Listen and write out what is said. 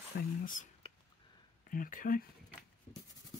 Things. Okay.